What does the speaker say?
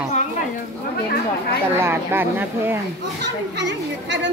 ตลาดบ้านนาแพง